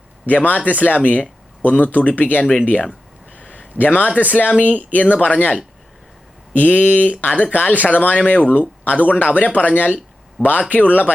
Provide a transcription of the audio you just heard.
ജമാഅത്ത് ഇസ്ലാമിയെ ഒന്ന് തുടിപ്പിക്കാൻ വേണ്ടിയാണ്. ജമാഅത്തെ ഇസ്ലാമി എന്ന് പറഞ്ഞാൽ അത് 0.25% ഉള്ളൂ. അതുകൊണ്ട് അവരെ പറഞ്ഞാൽ ബാക്കിയുള്ള